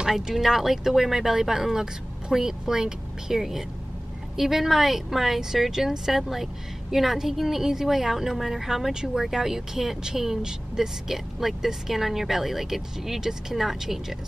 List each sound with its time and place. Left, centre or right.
0.0 s speech: centre